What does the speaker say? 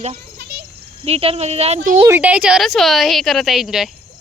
जा, रिटर्न मध्ये जा. आणि तू उलट्या याच्यावरच हे करत आहे एन्जॉय.